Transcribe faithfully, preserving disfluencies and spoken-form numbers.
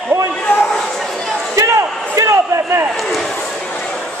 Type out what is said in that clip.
Point. Get up! Get off that mat!